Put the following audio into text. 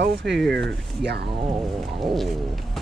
Over here, y'all. Oh.